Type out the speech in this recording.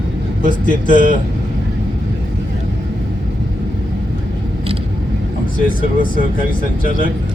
उपस्थित आमचे सर्व सहकारी संचालक.